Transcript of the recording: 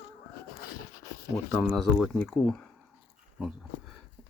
От там на золотнику. От.